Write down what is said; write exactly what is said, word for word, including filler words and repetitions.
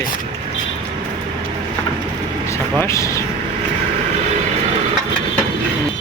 সাবাস।